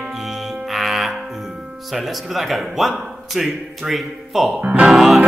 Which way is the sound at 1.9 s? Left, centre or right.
Centre.